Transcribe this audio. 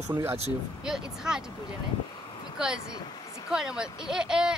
Ufuna uyi-achieve? Yo, it's hard, bhuti, ne, because zikhona.